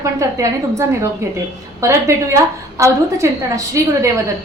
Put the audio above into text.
पण करते आणि तुमचा निरोप घेते. परत भेटूया. अवधूत चिंतन श्री गुरुदेव दत्त.